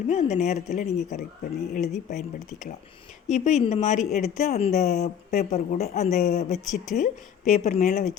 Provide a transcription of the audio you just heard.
அந்த நேரத்தில் நீங்கள் கரெக்ட் பண்ணி எழுதி பயன்படுத்திக்கலாம். இப்போ இந்த மாதிரி எடுத்து அந்த பேப்பர் கூட அந்த வச்சுட்டு பேப்பர் மேலே வச்சு.